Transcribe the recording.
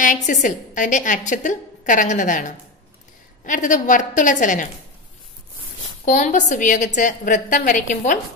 ആക്സിസിൽ, അതിന്റെ അക്ഷത്തിൽ കറങ്ങുന്നതാണ്. അടുത്തത് വർത്തുള ചലനം. കോമ്പസ് ഉപയോഗിച്ച് വൃത്തം വരയ്ക്കുമ്പോൾ